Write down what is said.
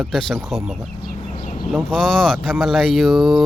รสังคมบอกว่า หลวงพ่อทำอะไรอยู่